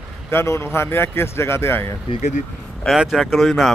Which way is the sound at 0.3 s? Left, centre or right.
Left.